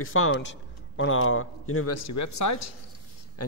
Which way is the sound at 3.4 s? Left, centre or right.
Left.